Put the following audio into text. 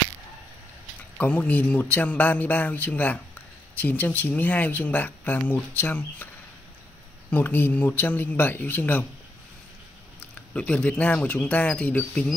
Có 1.133 huy chương vàng, 992 huy chương bạc và 1.107 huy chương đồng. Đội tuyển Việt Nam của chúng ta thì được tính.